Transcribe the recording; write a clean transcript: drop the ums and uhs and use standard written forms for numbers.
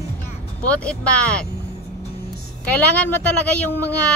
Put it back. Kailangan mo talaga yung mga